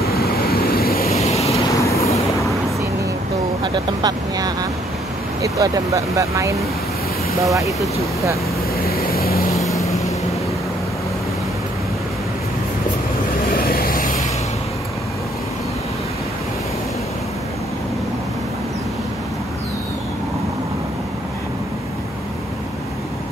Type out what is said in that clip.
Di sini tuh ada tempatnya. Itu ada mbak-mbak main bawa itu juga.